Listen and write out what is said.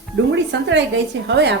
ડુંગળી સંતળાઈ ગઈ છે. હવે.